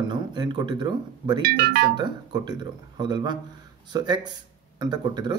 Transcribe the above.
ಏನು ಕೊಟ್ಟಿದ್ರು? ಬರೀ ಎಕ್ಸ್ ಅಂತ ಕೊಟ್ಟಿದ್ರು, ಹೌದಲ್ವಾ? ಸೊ ಎಕ್ಸ್ ಅಂತ ಕೊಟ್ಟಿದ್ರು.